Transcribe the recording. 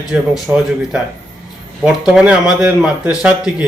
এবং সহযোগিতায় বর্তমানে আমাদের মাদ্রাসা থেকে।